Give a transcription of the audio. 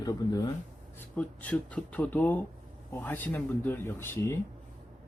여러분들 스포츠 토토도 하시는 분들 역시.